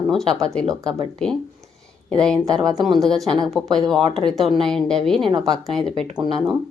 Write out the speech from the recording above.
చపాతీలో కాబట్టి. ఇది అయిన తర్వాత ముందుగా శనగపప్పు అయితే వాటర్ అయితే ఉన్నాయండి, అవి నేను పక్కన అయితే పెట్టుకున్నాను.